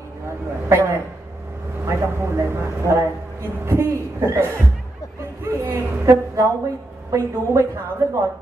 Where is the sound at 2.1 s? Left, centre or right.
Right.